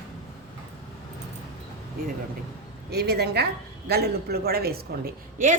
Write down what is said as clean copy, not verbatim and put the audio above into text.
ఇదిగోండి, ఈ విధంగా గల్లులుప్పులు కూడా వేసుకోండి. ఏ.